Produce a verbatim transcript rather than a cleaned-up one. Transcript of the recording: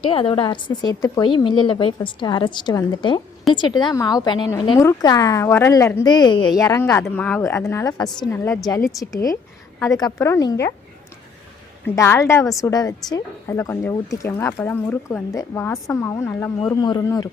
அதோட அரிசி சேர்த்து போய் மில்லில் போய் ஃபஸ்ட்டு அரைச்சிட்டு வந்துட்டேன். ஜலிச்சிட்டு தான் மாவு பிணையணும். இல்லை முறுக்கு உரல்லேருந்து இறங்காது மாவு. அதனால் ஃபஸ்ட்டு நல்லா ஜலிச்சிட்டு அதுக்கப்புறம் நீங்கள் டால்டாவை சுட வச்சு அதில் கொஞ்சம் ஊற்றிக்கோங்க. அப்போ தான் முறுக்கு வந்து வாசமாகவும் நல்லா மொறு மொறுன்னு இருக்கும்.